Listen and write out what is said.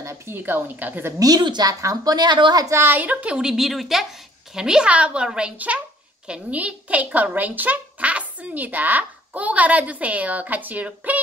비가 오니까. 그래서 미루자. 다음번에 하러 하자. 이렇게 우리 미룰 때 Can we have a rain check? Can we take a rain check? 다 씁니다. 꼭 알아두세요. 같이.